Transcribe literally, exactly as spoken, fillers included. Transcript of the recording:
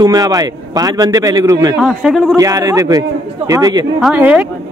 में अब आए पांच बंदे पहले ग्रुप में। हाँ, सेकंड ग्रुप ये आ रहे हैं, देखो ये देखिए। हाँ, एक।